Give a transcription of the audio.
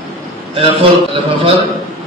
এরপর ব্যাপার।